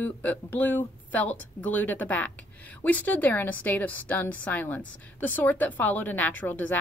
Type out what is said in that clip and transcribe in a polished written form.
blue felt glued at the back. We stood there in a state of stunned silence, the sort that followed a natural disaster.